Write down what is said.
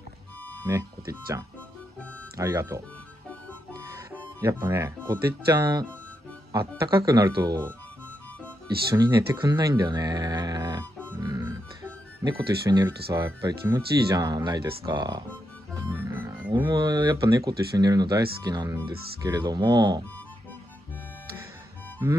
ね、こてっちゃん。ありがとう。やっぱね、こてっちゃん、あったかくなると、一緒に寝てくんないんだよね。うん。猫と一緒に寝るとさ、やっぱり気持ちいいじゃないですか。うん。俺もやっぱ猫と一緒に寝るの大好きなんですけれども、